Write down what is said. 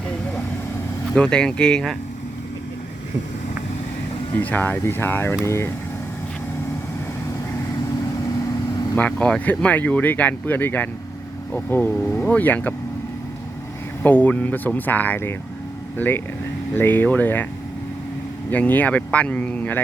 โดนแต่กางเกงฮะ พี่ชายพี่ชายวันนี้ มาก่อน มาอยู่ด้วยกันเปื้อนด้วยกัน โอ้โห อย่างกับปูนผสมทรายเลย เละเหลวเลยฮะ อย่างนี้เอาไปปั้นอะไร